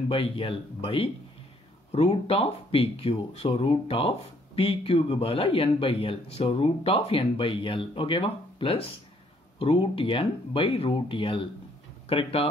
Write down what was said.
By L by root of PQ. So root of PQ க்கு பதிலாக n by L. So root of n by L, ஓகேவா? Plus root n by root L, கரெக்டா?